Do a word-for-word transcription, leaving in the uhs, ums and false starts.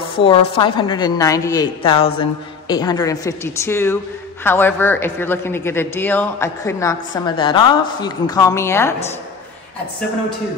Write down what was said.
For five hundred ninety-eight thousand eight hundred fifty-two dollars. However, if you're looking to get a deal, I could knock some of that off. You can call me at? At seven oh two.